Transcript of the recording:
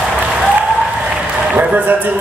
Representing